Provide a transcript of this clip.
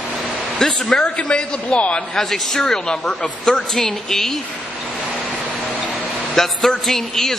This American-made LeBlond has a serial number of 13E. That's 13E.